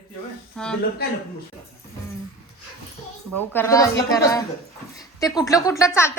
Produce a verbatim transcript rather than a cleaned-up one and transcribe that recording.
हा. लप काय लपून बसतो? भाऊ करा, हे करा, ते कुठलं कुठलं चालतं.